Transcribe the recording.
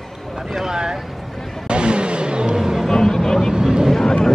Tadyhle.